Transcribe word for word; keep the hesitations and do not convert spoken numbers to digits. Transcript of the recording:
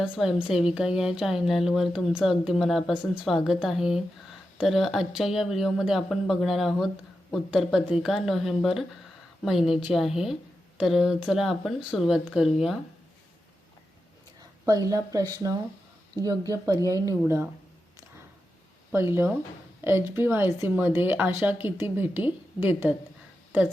स्वयंसेविका या चॅनलवर तुमचं अगदी मनापासून स्वागत आहे. तर आजच्या या व्हिडिओमध्ये आपण बघणार आहोत उत्तरपत्रिका नोव्हेंबर महिन्याची आहे. तर चला आपण सुरुवात करूया. पहिला प्रश्न, योग्य पर्याय निवडा. पहिलं, एच बी वाय सीमध्ये आशा किती भेटी देतात? त्याचं.